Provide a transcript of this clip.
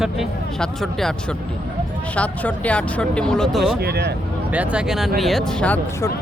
67 68, 67 68 মূলত বেচা কেনার নিয়ে 67।